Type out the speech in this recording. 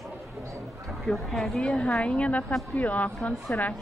Tapiocaria Rainha da Tapioca. Onde será que